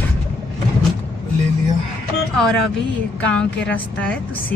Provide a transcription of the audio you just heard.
ले लिया। और अभी ये गांव के रास्ता है तो।